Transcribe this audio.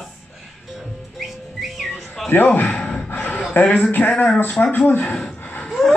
Yo, hey, wir sind K9 aus Frankfurt.